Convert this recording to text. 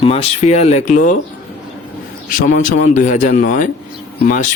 মাসফিয়া লেখলো সমান সমান 2009।